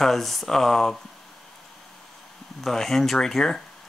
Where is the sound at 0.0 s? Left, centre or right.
Centre.